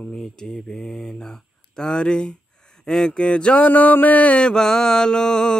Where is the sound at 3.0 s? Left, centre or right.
Left.